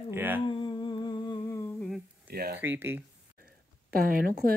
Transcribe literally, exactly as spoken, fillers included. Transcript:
Yeah. Ooh. Yeah. Creepy. Final clip.